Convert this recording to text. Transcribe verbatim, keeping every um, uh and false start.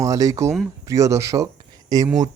আলাইকুম প্রিয় দর্শক, এই মুহূর্তে।